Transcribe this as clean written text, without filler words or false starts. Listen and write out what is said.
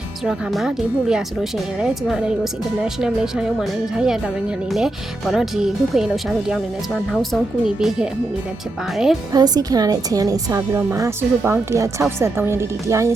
ဆိုတော့ခါမှာဒီအမှုလေးရဆိုလို့ရှိရင်လည်းကျမ NLOC International Malaysia ရုံးမှာနိုင်ငံခြားရေးတာဝန်ခံအနေနဲ့ပေါ့နော်ဒီလူ့အခွင့်အရေးလှုပ်ရှားသူတယောက်အနေနဲ့ကျမနောက်ဆုံးကူညီပေးခဲ့တဲ့အမှုလေးလည်းဖြစ်ပါတယ်။ဖမ်းဆီးခံရတဲ့အချိန်ကနေစပြီးတော့မှစုစုပေါင်း163ရက်တိတိတရားရင်